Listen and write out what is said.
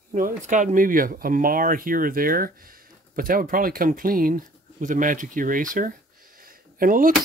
You know, it's got maybe a mar here or there, but that would probably come clean with a magic eraser. And it looks